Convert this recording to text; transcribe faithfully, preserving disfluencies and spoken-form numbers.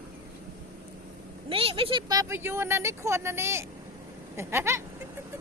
นี่ไม่ใช่ปลาประยูนนะนี่คนนะนี่